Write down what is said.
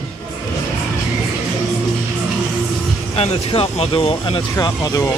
En het gaat maar door en het gaat maar door.